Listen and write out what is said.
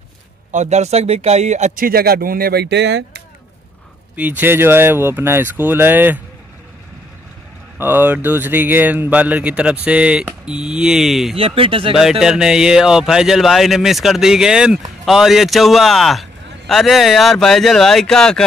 और दर्शक भी कई अच्छी जगह ढूंढने बैठे हैं। पीछे जो है वो अपना स्कूल है। और दूसरी गेंद बॉलर की तरफ से ये ये पिट से बैटर ने ये और फैजल भाई ने मिस कर दी गेंद और ये चौवा। अरे यार फैजल भाई क्या कर।